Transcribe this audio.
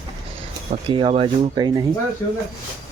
બાકી આ બાજુ કંઈ નહીં.